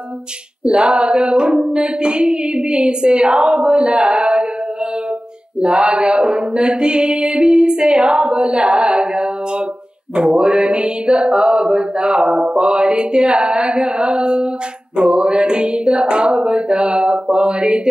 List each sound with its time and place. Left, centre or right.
0.7 s music: right
5.6 s music: right
12.4 s mantra: centre
12.6 s music: right